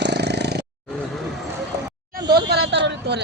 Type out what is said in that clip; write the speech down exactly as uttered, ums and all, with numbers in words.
ನಮ್ ದೋಸ್ತ್ ಬರತ್ತಾರ ಅವ್ರಿಗೆ ತೋರಿ.